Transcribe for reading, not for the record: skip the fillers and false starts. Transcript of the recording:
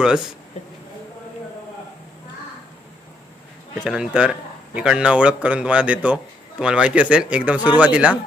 तुळस. त्याच्यानंतर इकडनं ओळख करून तुम्हाला देतो, तुम्हाला माहिती असेल एकदम सुरुवातीला.